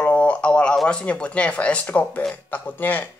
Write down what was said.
Kalau awal-awal sih nyebutnya FPS drop ya, takutnya.